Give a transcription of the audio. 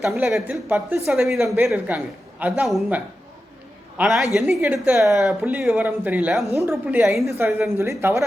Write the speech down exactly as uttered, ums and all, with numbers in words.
தமிழகத்தில் பத்து சதவீதம் பேர் இருக்காங்க, அதுதான் உண்மை. ஆனால் என்னைக்கு எடுத்த புள்ளி விவரம் தெரியல, மூன்று புள்ளி ஐந்து சதவீதம் சொல்லி தவறாக.